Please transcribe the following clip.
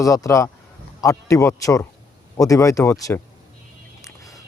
যাত্রা ৮টি বছর অতিবাহিত হচ্ছে।